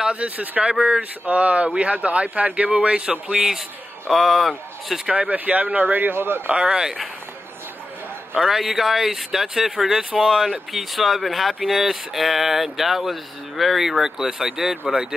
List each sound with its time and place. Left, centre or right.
0.0 s speech: right
3.3 s speech: centre
5.1 s speech: right
6.5 s speech: right
6.8 s speech: centre
8.4 s speech: centre
10.5 s speech: centre